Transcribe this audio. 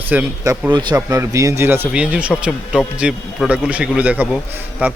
তারপর হচ্ছে আপনার ভিএনজির আছে, ভিএনজির সবচেয়ে টপ যে প্রোডাক্টগুলো সেগুলো দেখাবো। তারপর।